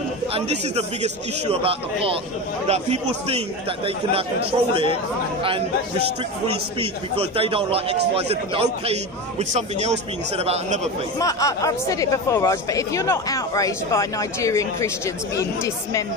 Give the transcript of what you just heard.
And this is the biggest issue about the park, that people think that they can now control it and restrict free speech because they don't like X, Y, Z, but they're okay with something else being said about another thing. I've said it before, Raj, but if you're not outraged by Nigerian Christians being dismembered